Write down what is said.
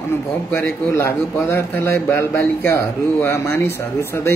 अनुभव गरेको लागु पदार्थलाई बालबालिकाहरू वा मानिसहरू सधैँ।